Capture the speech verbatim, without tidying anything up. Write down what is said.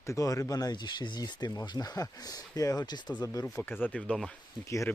Такого гриба навіть іще з'їсти можна. Я його чисто заберу показати вдома, які гриби.